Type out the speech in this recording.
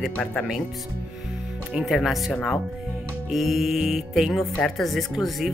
Departamentos Internacional e tem ofertas exclusivas.